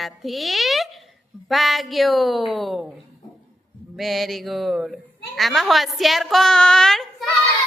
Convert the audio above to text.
ત્યાંથી ભાગ્યો. Very good. આમાં હોશિયાર કોણ?